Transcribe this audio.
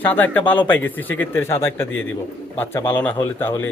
সাদা একটা ভালো পাই গেছি, সেক্ষেত্রে সাদা একটা দিয়ে দিব। বাচ্চা ভালো না হলে তাহলে।